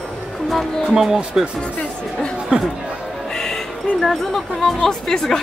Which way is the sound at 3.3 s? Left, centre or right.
Centre.